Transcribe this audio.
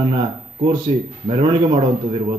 ಕೂರಿಸಿ ಮೆರವಣಿಗೆ ಮಾಡುವಂಥದ್ದಿರ್ಬೋದು.